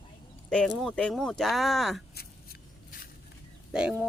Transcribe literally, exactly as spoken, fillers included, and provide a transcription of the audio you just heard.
แตงโมแตงโมจ้า แตงโม